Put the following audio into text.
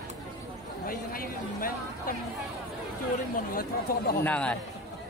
ហើយថ្ងៃមិនមែនតំជួរនេះមុនឡើយថតដល់ ហ្នឹងហើយ។